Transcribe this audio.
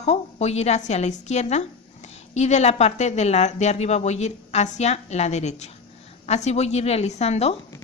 Voy a ir hacia la izquierda y de la parte de arriba voy a ir hacia la derecha. Así voy a ir realizando.